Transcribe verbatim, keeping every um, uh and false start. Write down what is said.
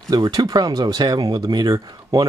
There were two problems I was having with the meter. One